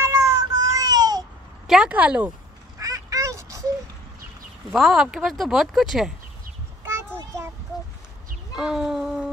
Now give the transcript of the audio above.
क्या खा लो? वाह, आपके पास तो बहुत कुछ है। आपको?